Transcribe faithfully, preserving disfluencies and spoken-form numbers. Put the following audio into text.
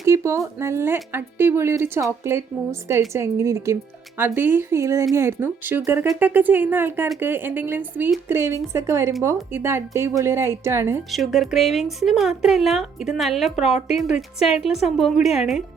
ഇപ്പോൾ നല്ല അടിപൊളി ഒരു ചോക്ലേറ്റ് മൂസ് കഴിച്ചാൽ എങ്ങനെ ഇരിക്കും? അതേ ഫീല് തന്നെയായിരുന്നു. ഷുഗർ കട്ടൊക്കെ ചെയ്യുന്ന ആൾക്കാർക്ക് എന്തെങ്കിലും സ്വീറ്റ് ക്രേവിങ്സ് ഒക്കെ വരുമ്പോൾ ഇത് അടിപൊളി ഒരു ഐറ്റം ആണ്. ഷുഗർ ക്രേവിങ്സിന് മാത്രമല്ല, ഇത് നല്ല പ്രോട്ടീൻ റിച്ച് ആയിട്ടുള്ള സംഭവം കൂടിയാണ്.